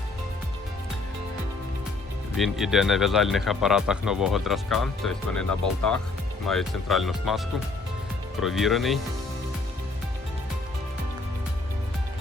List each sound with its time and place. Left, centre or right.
2.4 s speech: centre